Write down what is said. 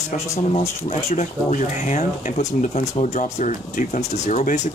Special summon monsters from extra deck or your hand and puts them in defense mode, drops their defense to 0 basically.